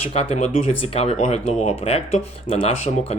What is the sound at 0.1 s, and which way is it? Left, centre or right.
Speech, left.